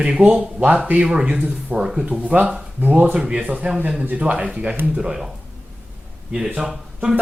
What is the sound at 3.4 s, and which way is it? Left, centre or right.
Speech, right.